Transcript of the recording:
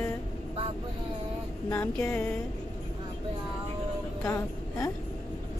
बाबू है। नाम क्या है? कहाँ है?